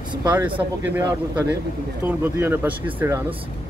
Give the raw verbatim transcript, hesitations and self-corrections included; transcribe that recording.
Së pari, sapo kemi ardhur tani këtu në godinën e Bashkisë Tiranës.